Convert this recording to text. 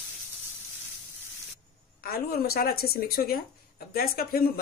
आलू और मसाला अच्छे से मिक्स हो गया। अब गैस का फ्लेम।